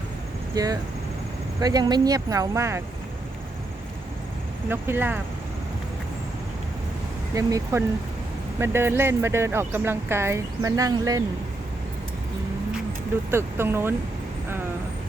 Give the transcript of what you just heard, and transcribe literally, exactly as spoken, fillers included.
เยอะ ก็ยังไม่เงียบเหงามาก นกพิราบ ยังมีคนมาเดินเล่นมาเดินออกกำลังกายมานั่งเล่นอืมดูตึกตรงนู้นเอ่อ